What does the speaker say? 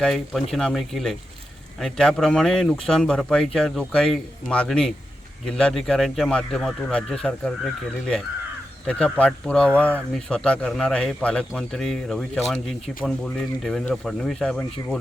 काही पंचनामे केले आणि त्याप्रमाणे नुकसान भरपाईच्या जो काही मागणी जिल्हाधिकाऱ्यांच्या माध्यमातून राज्य सरकारने केलेली आहे, त्याचा पाठपुरावा मी स्वतः करणार आहे. पालकमंत्री रवी चव्हाणजींशी पण बोलीन, देवेंद्र फडणवीस साहेबांशी बोलीन.